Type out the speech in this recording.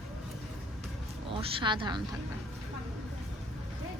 অসাধারণ থাকবে।